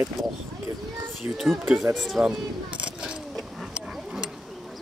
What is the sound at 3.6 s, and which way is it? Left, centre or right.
Dog, centre.